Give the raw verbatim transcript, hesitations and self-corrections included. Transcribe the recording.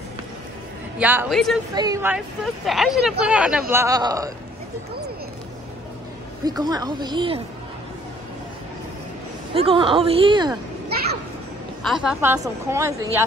Y'all, we just seen my sister. I should have put her on the vlog. We going over here. We going over here. No. If I find some coins, then y'all.